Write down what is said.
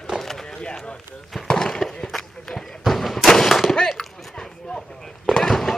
Yeah. Hey!